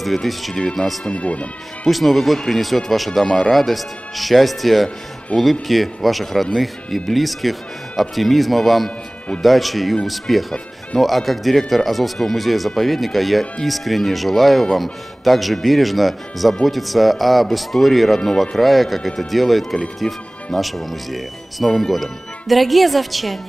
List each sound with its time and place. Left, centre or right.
0.0 s speech: centre
1.1 s speech: left
1.9 s speech: centre